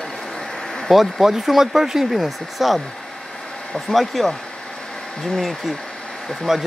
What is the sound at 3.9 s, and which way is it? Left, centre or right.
Speech, centre.